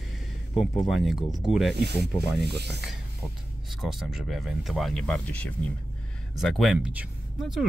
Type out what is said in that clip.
Pompowanie go w górę i pompowanie go tak pod skosem, żeby ewentualnie bardziej się w nim zagłębić. No cóż,